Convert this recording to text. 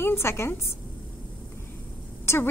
Seconds. To